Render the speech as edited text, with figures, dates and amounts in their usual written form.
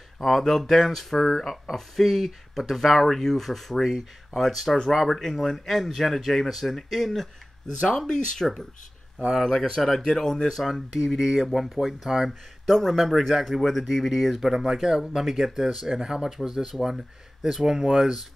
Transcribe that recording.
They'll dance for a fee, but devour you for free. It stars Robert Englund and Jenna Jameson in Zombie Strippers. Like I said, I did own this on DVD at one point in time. Don't remember exactly where the DVD is, but I'm like, yeah, let me get this. And how much was this one? This one was